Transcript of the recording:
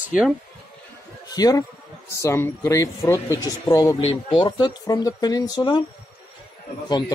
Here, some grapefruit, which is probably imported from the peninsula.